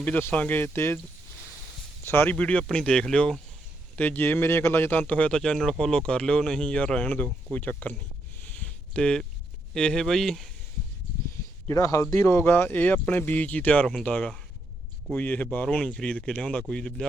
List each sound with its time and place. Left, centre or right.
0.2 s speech: left
2.0 s speech: left
2.3 s speech: left
3.9 s speech: left
4.9 s speech: left
8.5 s a sound: centre
9.7 s speech: centre
11.7 s speech: left
12.2 s speech: left
16.6 s speech: centre